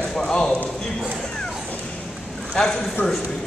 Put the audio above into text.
By all of the people. After the first week,